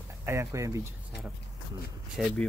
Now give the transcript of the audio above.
Ayan ko yung video sa harap. Side view.